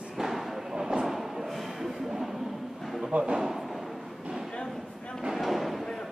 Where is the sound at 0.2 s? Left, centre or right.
Centre.